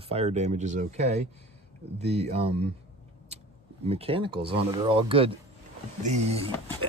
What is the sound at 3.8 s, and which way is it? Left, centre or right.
Speech, centre.